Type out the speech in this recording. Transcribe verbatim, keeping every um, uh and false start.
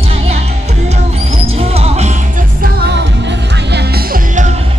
ไงคุณโลกเขาชอบจะสอบไทยคุณโลก